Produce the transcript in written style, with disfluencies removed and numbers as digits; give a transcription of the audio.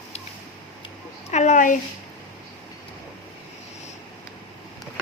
อร่อย